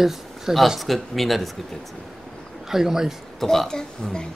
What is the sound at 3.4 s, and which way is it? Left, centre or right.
Speech, centre.